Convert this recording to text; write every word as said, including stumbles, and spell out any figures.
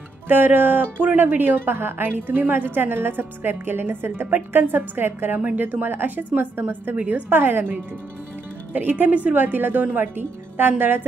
तर पूर्ण व्हिडिओ पहा आणि तुम्ही माझ्या चॅनलला सबस्क्राईब केले नसेल तर पटकन सबस्क्राईब करा, म्हणजे तुम्हाला असेच मस्त मस्त व्हिडिओज पाहायला मिळतील. तर इथे मी सुरुवातीला दोन वाटी तांदळाचं